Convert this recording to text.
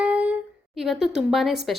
ಇವತ್ತು ತುಂಬಾ ಸ್ಪೆಷಲ್.